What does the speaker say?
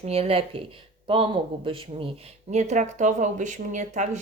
Mnie lepiej, pomógłbyś mi, nie traktowałbyś mnie tak.